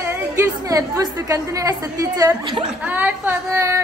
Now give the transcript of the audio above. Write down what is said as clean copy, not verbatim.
It gives me a boost to continue as a teacher. Hi, Father.